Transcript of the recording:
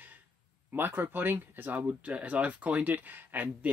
Micropotting, as I've coined it, and